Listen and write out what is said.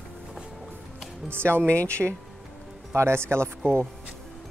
Inicialmente, parece que ela ficou